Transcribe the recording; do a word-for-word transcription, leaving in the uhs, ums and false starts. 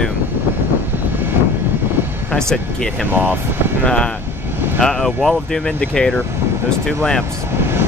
I said get him off. Uh-oh, Wall of Doom indicator. Those two lamps.